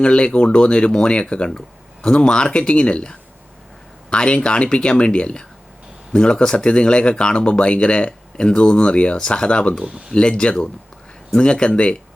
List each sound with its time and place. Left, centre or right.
0.0 s speech: centre